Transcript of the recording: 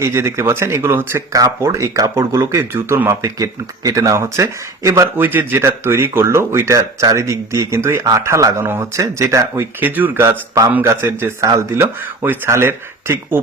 এই যে দেখতে পাচ্ছেন এগুলো হচ্ছে কাপড়, এই কাপড়গুলোকে জুতোর মাপে কেটে নেওয়া হচ্ছে। এবার ওই যে যেটা তৈরি করলো ওইটা চারিদিক দিয়ে কিন্তু এই আঠা লাগানো হচ্ছে, যেটা ওই খেজুর গাছ পাম গাছের যে ছাল দিল ওই ছালের ঠিক।